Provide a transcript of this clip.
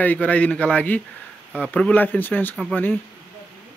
गराइदिनुका लागि प्रभु life insurance company.